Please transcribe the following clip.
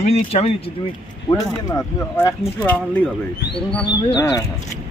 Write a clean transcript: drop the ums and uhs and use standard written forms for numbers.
আমি নিচ্ছি, তুমি ওটা দিয়ে না, তুমি এক মুঠো আনলেই হবে। হ্যাঁ হ্যাঁ।